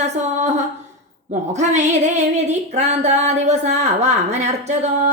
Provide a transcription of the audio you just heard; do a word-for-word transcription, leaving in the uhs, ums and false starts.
സോഃ മോഘമേധേ വ്യതിക്രാന്താ ദിവസാ വാമനർച്ചതോ.